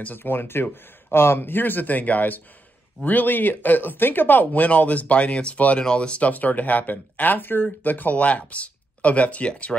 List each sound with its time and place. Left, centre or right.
0.0 s speech: left